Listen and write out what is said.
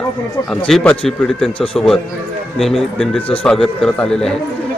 आमचीही पाचवी पिढी त्यांच्यासोबत नेहमी दिंडीचं स्वागत करत आलेले आहे.